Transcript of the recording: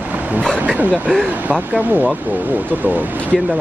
バカもうあこ、もうちょっと危険だな。